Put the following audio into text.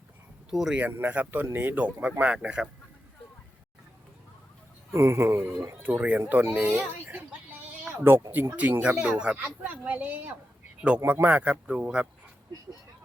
ทุเรียนนะครับ ต้นนี้ดกมากๆนะครับ อือหือทุเรียนต้นนี้ ดกจริง ๆ ครับดูครับ อันเฟื่องไว้แล้ว ดกมากๆครับดูครับ